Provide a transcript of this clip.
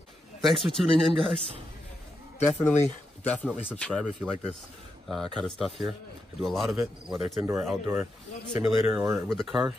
Thanks for tuning in, guys. Definitely, definitely subscribe if you like this kind of stuff here. I do a lot of it, whether it's indoor, outdoor, simulator, or with the car.